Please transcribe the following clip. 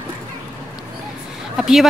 अब ये।